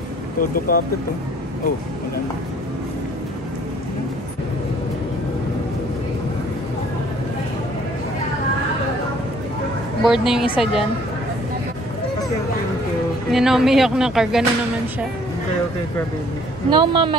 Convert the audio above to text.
Todo kapit oh. Oh, wala na. Bored na yung isa dyan. Okay. Yan na, umiyak na. Karga na naman siya. Okay, cry baby. No, Mama.